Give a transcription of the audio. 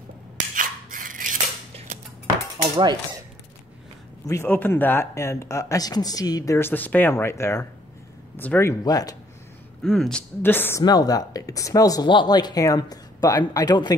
All right, we've opened that, and as you can see, there's the Spam right there. It's very wet. Just smell that. It smells a lot like ham, but I don't think